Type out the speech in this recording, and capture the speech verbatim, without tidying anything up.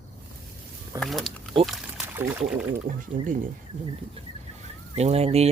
มามาโอ้โอ้โอ้โอ้โอ้ยังดิ้นอยู่ยังดิ้น ยังแรงดี